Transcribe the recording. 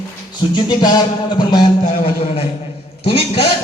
सुचितनी टाळ्या वाजवल्या, पण मायाला टाळ्या वाजवल्या नाही. तुम्ही खरंच.